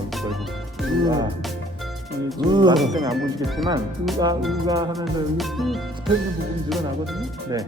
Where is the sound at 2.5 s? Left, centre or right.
Centre.